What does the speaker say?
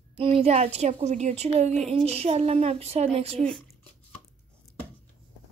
उम्मीद है आज की आपको वीडियो अच्छी लगेगी। इंशाल्लाह मैं आपके साथ नेक्स्ट।